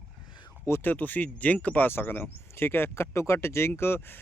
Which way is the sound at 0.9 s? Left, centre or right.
Left.